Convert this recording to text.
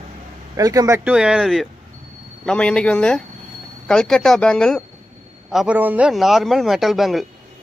Welcome back to AR review. நம்ம இன்றைக்கி வந்து கல்கட்டா பேங்கிள், அப்புறம் வந்து normal metal bangle.